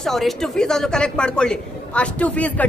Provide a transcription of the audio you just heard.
ಅವ್ರು ಎಷ್ಟು ಫೀಸ್ ಆದ್ರೂ ಕಲೆಕ್ಟ್ ಮಾಡ್ಕೊಳ್ಳಿ, ಅಷ್ಟು ಫೀಸ್.